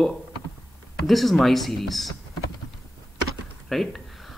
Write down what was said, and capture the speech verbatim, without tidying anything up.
This is my series, right?